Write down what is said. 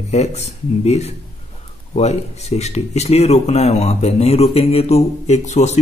X 20 Y 60, इसलिए रोकना है वहां पे, नहीं रोकेंगे तो 180।